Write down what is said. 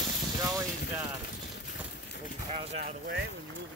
You always move the piles out of the way when you move.